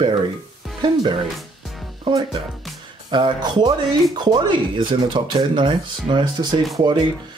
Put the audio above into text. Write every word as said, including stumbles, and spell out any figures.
Penberry. I like that. Uh, Quaddy, Quaddy is in the top ten. Nice, nice to see Quaddy.